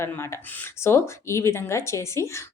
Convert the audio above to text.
అనమాట. సో ఈ విధంగా చేసి.